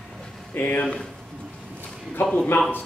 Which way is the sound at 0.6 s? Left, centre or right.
Left.